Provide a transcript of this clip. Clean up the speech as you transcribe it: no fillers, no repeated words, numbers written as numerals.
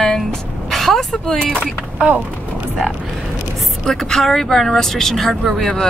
And possibly, if we, oh, what was that? Like a Pottery Barn or Restoration Hardware, we have a